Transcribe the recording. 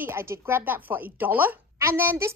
I did grab that for $1. And then this